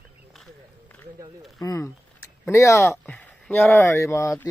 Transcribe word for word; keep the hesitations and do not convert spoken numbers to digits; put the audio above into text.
อืมမနေ့ကညရတာတွေမှာ။